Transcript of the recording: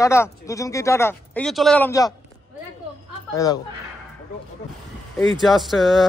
Tata, দুজনকেই tata. এই যে চলে গেলাম, যা। এই দেখো, এই জাস্ট।